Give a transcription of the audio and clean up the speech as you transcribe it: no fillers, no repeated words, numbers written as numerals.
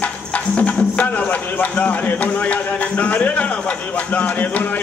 கணபதி வந்தாரே துணையாக நின்றாரே, கணபதி வந்தாரே துணை.